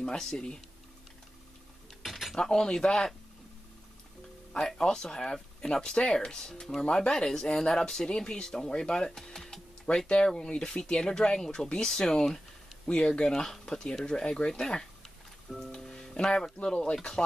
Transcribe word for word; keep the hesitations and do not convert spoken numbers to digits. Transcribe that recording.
My city. Not only that, I also have an upstairs where my bed is, and that obsidian piece, don't worry about it. Right there, when we defeat the Ender Dragon, which will be soon, we are gonna put the Ender Egg right there. And I have a little, like, closet.